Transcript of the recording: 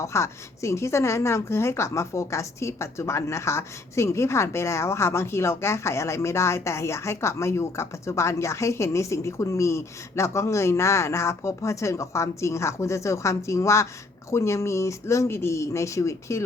ค่ะ สิ่งที่จะแนะนำคือให้กลับมาโฟกัสที่ปัจจุบันนะคะ สิ่งที่ผ่านไปแล้วอะค่ะ บางทีเราแก้ไขอะไรไม่ได้ แต่อยากให้กลับมาอยู่กับปัจจุบัน อยากให้เห็นในสิ่งที่คุณมี แล้วก็เงยหน้านะคะ พบเผชิญกับความจริงค่ะ คุณจะเจอความจริงว่าคุณยังมีเรื่องดีๆ ในชีวิตที่